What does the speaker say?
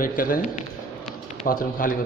Wait कर रहे हैं, बाथरूम खाली।